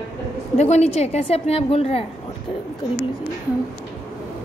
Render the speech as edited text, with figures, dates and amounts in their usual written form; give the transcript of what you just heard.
देखो नीचे कैसे अपने आप घुल रहा है। और करीब लीजिए। हाँ।